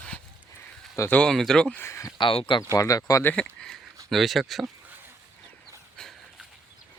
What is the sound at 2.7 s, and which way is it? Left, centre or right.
Speech, left.